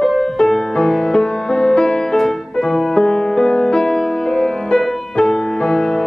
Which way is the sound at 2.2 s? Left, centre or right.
Centre.